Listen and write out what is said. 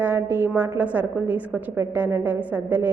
డీమార్ట్లో సరుకులు తీసుకొచ్చి పెట్టానండి, అవి సర్దలేదు.